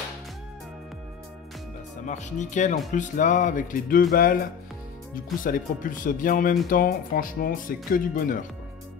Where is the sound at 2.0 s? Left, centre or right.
Left.